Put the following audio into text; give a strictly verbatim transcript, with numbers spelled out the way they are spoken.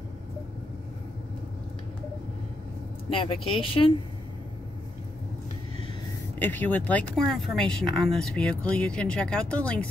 Navigation. If you would like more information on this vehicle, you can check out the links.